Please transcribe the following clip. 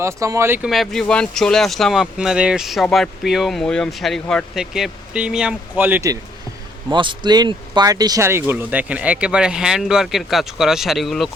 আসসালামু আলাইকুম এভরিওয়ান, চলে আসলাম আপনাদের সবার প্রিয় মরিয়ম শাড়ি ঘর থেকে প্রিমিয়াম কোয়ালিটির মসলিন পার্টি শাড়িগুলো। দেখেন একেবারে হ্যান্ডওয়ার্কের কাজ করা শাড়িগুলো।